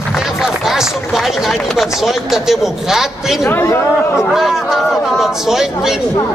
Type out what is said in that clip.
Der Verfassung, weil ich ein überzeugter Demokrat bin und weil ich davon überzeugt bin,